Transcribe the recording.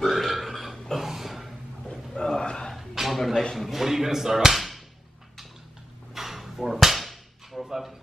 More motivation. What are you going to start on? 4 or 5. 4 or 5.